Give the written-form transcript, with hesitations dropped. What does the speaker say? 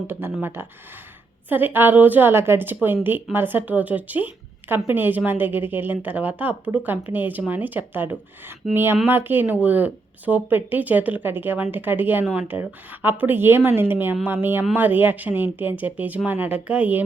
ఉంటుందన్నమాట. సరే, ఆ రోజు అలా గడిచిపోయింది. మరుసటి రోజు వచ్చి కంపెనీ యజమాని దగ్గరికి వెళ్ళిన తర్వాత అప్పుడు కంపెనీ యజమాని చెప్తాడు, మీ అమ్మకి నువ్వు సోప్ పెట్టి చేతులు కడిగావంటే కడిగాను అంటాడు. అప్పుడు ఏమనింది మీ అమ్మ, మీ అమ్మ రియాక్షన్ ఏంటి అని చెప్పి యజమాని అడగ్గా.